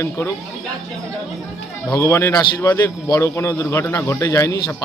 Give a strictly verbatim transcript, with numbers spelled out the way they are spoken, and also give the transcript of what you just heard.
করুক। ভগবানের আশীর্বাদে বড় কোনো দুর্ঘটনা ঘটে যায়নি। সব।